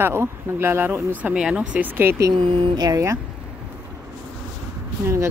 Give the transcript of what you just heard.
Tao naglalaro sa may ano, sa skating area. Yan.